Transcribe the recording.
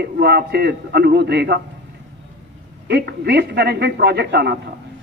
वो आपसे अनुरोध रहेगा। एक waste management project आना था।